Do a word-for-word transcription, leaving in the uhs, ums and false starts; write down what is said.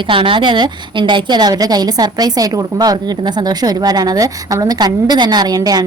കാണാതെ അത് ഉണ്ടാക്കി അത് അവരുടെ കയ്യിൽ സർപ്രൈസ് ആയിട്ട് കൊടുക്കുമ്പോൾ അവർക്ക് കിട്ടുന്ന സന്തോഷം ഒരുപാടാണ്. അത് നമ്മളൊന്ന് കണ്ട് തന്നെ അറിയേണ്ടതാണ്.